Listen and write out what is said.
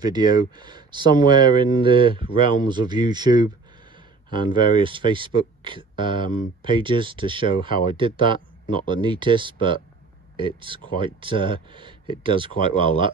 Video somewhere in the realms of YouTube and various Facebook pages to show how I did that. Not the neatest, but it's quite, it does quite well, that.